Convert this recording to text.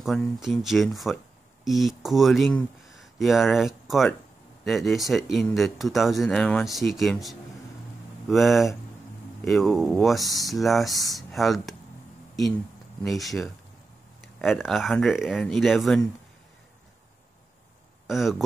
Contingent for equalling their record that they set in the 2001 SEA Games, where it was last held in Malaysia, at 111.